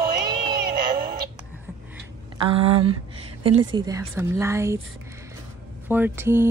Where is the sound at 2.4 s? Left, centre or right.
Centre.